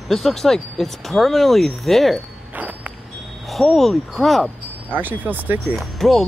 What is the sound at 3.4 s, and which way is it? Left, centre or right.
Speech, centre.